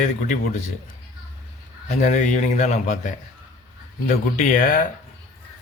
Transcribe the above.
தேதி குட்டி போட்டுச்சு. 5ஆம் தேதி ஈவினிங் தான் நான் பார்த்தேன். இந்த குட்டியை.